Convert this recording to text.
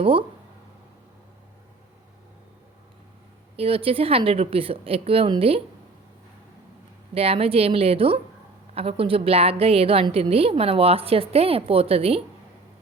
ఇది వచ్చేసి 100 రూపీస్, ఎక్కువే ఉంది. డ్యామేజ్ ఏమి లేదు. అక్కడ కొంచెం బ్లాక్గా ఏదో అంటింది, మనం వాష్ చేస్తే పోతుంది.